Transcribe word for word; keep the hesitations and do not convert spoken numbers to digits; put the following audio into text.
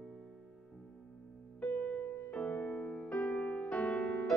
(no speech)